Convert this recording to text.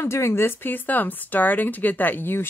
I'm doing this piece though, I'm starting to get that U